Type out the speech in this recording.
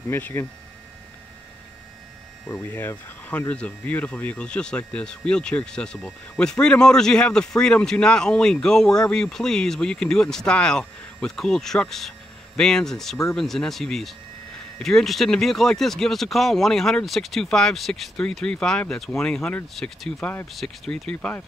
Michigan, where we have hundreds of beautiful vehicles just like this, wheelchair accessible. With Freedom Motors, you have the freedom to not only go wherever you please, but you can do it in style with cool trucks, vans, and Suburbans and SUVs. If you're interested in a vehicle like this, give us a call, 1-800-625-6335. That's 1-800-625-6335.